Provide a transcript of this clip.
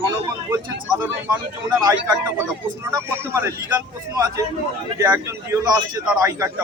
জনগণ বলছেন, সাধারণ মানুষ, যে ওনার আই কার্ডটা কথা প্রশ্নটা করতে পারে, লিগাল প্রশ্ন আছে যে একজন বিএলও আসছে, তার আই কার্ডটা।